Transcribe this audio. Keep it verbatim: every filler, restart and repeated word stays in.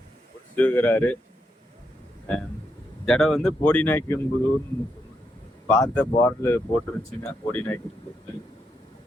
பிடிச்சிட்டு இருக்கிறாரு. இந்த இடம் வந்து போடிநாயக்கன்புதூர்னு பார்த்த போர்டில் போட்டுருந்துச்சுங்க, போடிநாயக்கன்புதூர்னு.